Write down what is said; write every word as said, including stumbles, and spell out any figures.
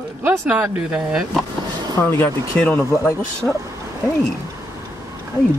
Let's not do that. Finally got the kid on the vlog. Like, what's up? Hey, how you